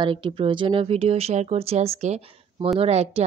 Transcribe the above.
আর একটি প্রয়োজনীয় video share করছি আজকে। বন্ধুরা, একটি